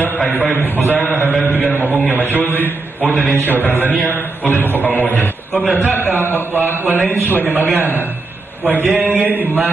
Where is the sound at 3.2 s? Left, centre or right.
Right.